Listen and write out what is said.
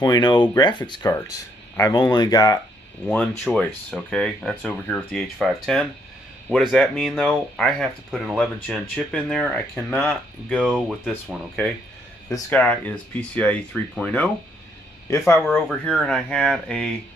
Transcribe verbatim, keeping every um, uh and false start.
point oh graphics cards. I've only got one choice, okay? That's over here with the H five ten. What does that mean though? I have to put an eleventh gen chip in there. I cannot go with this one, okay? This guy is P C I E three point oh. If I were over here and I had a